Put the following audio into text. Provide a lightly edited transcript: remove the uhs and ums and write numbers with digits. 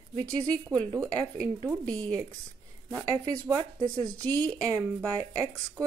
Which is equal to F into dx. Now F is what? This is GM by x square.